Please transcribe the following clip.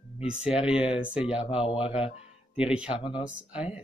Mi serie se llama ahora Dirijámonos a.